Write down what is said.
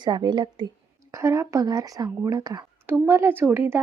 जावे लागते. खरा पगार सांगू नका. तुम्हाला जोडीदार.